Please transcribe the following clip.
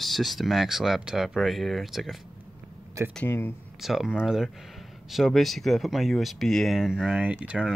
Systemax laptop right here. It's like a 15 something or other. So basically, I put my USB in, right? You turn it